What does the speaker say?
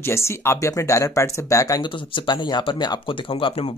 जैसे आप भी अपने डायलर पैड से बैक आएंगे तो सबसे पहले यहाँ पर मैं आपको दिखाऊंगा अपने।